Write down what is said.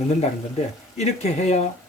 넣는다는 건데, 이렇게 해야.